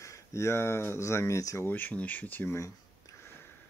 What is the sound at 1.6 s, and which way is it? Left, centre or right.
Speech, left.